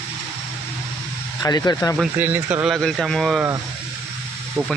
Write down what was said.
खाली करताना पण क्रेननीच करावं लागेल, त्यामुळं ओपन.